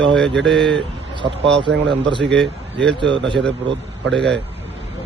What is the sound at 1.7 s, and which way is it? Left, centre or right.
Speech, right.